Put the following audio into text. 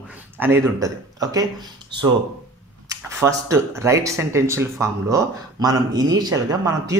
అనేది ఉంటుంది. Okay, so first right sentential ఫామ్లో మనం ఇనీషియల్గా మనం